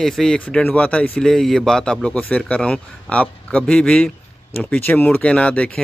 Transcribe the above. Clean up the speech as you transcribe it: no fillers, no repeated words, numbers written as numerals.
ऐसे ही एक्सीडेंट हुआ था, इसीलिए ये बात आप लोग को शेयर कर रहा हूँ। आप कभी भी पीछे मुड़ के ना देखें।